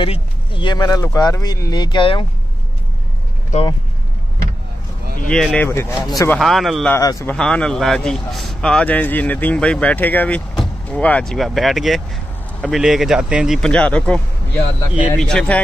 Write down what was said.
मेरी ये मैंने लुकार भी लेके आया हूँ, तो ये ले भाई। सुबहान अल्लाह, सुबहान अल्लाह जी। आ जाए जी, नदीम भाई बैठेगा अभी, वाह जी वाह, बैठ गए। अभी लेके जाते हैं जी पंजारों को। ये पीछे फेंक।